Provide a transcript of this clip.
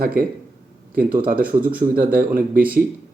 থাকে, কিন্তু তাদের সুযোগ সুবিধা দেয় অনেক বেশি।